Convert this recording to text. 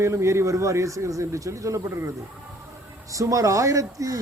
மேலும் ஏறி வருவார் இயேசு கிறிஸ்து என்று சொல்லி சொல்லப்பட்டிருக்கிறது. சுமார் 1000